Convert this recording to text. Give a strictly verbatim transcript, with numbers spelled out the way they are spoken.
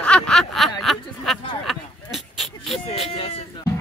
Now you just want to church. She said yes or no.